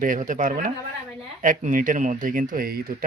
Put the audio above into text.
বের হতে পারবে না। 1 মিনিটের মধ্যে কিন্তু এই ইঁদুরটা।